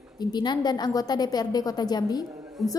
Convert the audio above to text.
Pimpinan dan anggota DPRD Kota Jambi, unsur